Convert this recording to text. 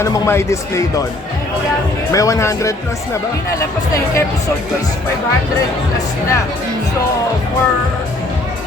Ano mong mai-display doon? May 100 plus na ba? Pinalampas na yung episode ko is 500 plus na. So, for